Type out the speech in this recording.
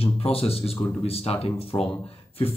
Process is going to be starting from